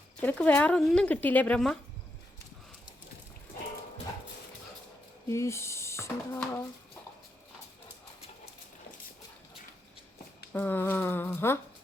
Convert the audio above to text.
നിനക്ക് വേറെ ഒന്നും കിട്ടിയില്ലേ ബ്രഹ്മ? ഈശ്വരാ. ആഹാ.